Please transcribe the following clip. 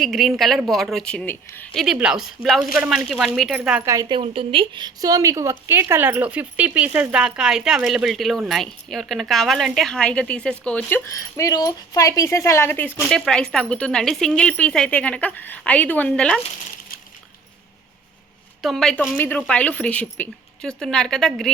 Green colour border వచ్చింది. ఇది blouse. Blouse కూడా మనకి 1 మీటర్ దాకా అయితే ఉంటుంది. సో మీకు ఒకే కలర్లో 50 పీసెస్ దాకా అయితే అవైలబిలిటీలో ఉన్నాయి. ఎవరికైనా కావాలంటే హాయిగా తీసేసుకోవచ్చు. మీరు 5 పీసెస్ అలాగా తీసుకుంటే ప్రైస్ తగ్గుతుందండి. సింగిల్ పీస్ అయితే కనుక 599 రూపాయలు, ఫ్రీ షిప్పింగ్. చూస్తున్నారు కదా, గ్రీన్.